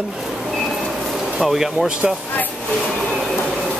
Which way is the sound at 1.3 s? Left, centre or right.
Centre.